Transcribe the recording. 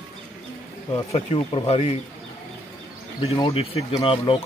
सचिव प्रभारी बिजनौर डिस्ट्रिक्ट जनाब।